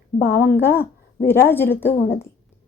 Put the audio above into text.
భావంగా విరాజిల్లుతూ ఉన్నది.